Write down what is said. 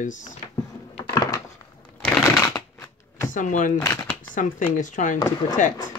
Someone, something is trying to protect.